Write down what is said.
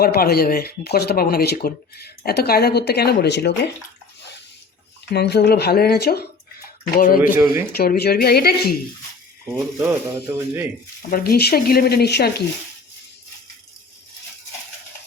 আবার পার হয়ে যাবে, কষাতে পারবো না বেশিক্ষণ। এত কায়দা করতে কেন বলেছিল ওকে? মাংসগুলো ভালো এনেছো, গরম। চর্বি চর্বি। চর্বি চর্বি। আর এটা কি? খোল তো, তাহলে তো বুঝবি। আবার নিশ্চয় গিলে মেটে নিশ্চয়। আর কি?